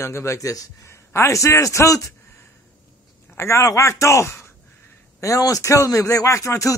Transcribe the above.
I'm gonna be like this. I see this tooth. I got it whacked off. They almost killed me, but they whacked my tooth.